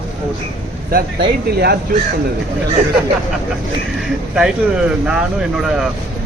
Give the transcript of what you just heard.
Sir, title யார் choose பண்ணது? Title நானும் என்னோட.